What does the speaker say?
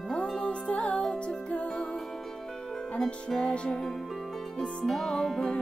Almost out of gold, and a treasure is nowhere.